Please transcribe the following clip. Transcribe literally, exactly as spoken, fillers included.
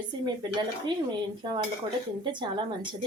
మీ పిల్లలకి, మీ ఇంట్లో వాళ్ళు కూడా తింటే చాలా మంచిది.